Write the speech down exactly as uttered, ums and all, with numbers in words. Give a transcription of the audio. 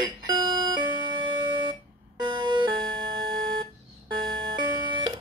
(no speech)